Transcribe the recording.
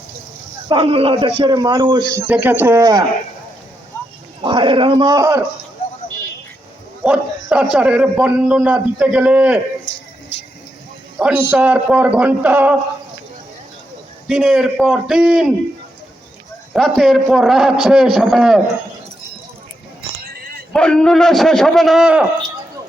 বাংলাদেশের মানুষ দেখেছে। ভাইয়ের আমার, অত্যাচারের বর্ণনা দিতে গেলে ঘন্টার পর ঘন্টা, দিনের পর দিন, রাতের পর রাত শেষ হবে, বর্ণনা শেষ হবে না।